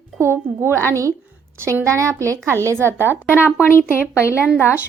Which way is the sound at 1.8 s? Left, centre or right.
Right.